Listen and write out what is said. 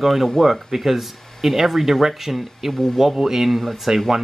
Going to work because in every direction it will wobble in, let's say, 1